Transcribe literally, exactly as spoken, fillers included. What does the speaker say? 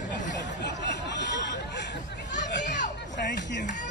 Thank you.